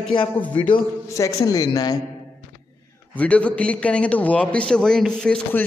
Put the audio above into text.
कि आपको video section लेना है। वीडियो पर क्लिक करेंगे तो वापस से वही इंटरफेस खुल।